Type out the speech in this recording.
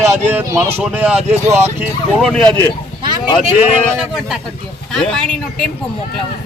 આજે માણસોને આજે જો આખી કોલોની આજે સગવડતા કરી દો. પાણીનો ટેમ્પો મોકલાવો.